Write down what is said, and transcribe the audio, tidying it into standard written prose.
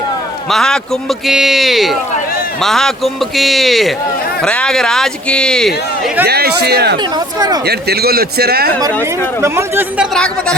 మహాకుంభకి, మహాకుంభకి, ప్రయాగరాజ్కి జై శ్రీరామ్. ఏంటి తెలుగు వాళ్ళు వచ్చారా? మిమ్మల్ని చూసిన తర్వాత రాకపోతే.